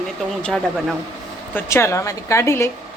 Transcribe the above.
નહીં તો હું જાડા બનાવું. તો ચાલો, આમાંથી કાઢી લઈ.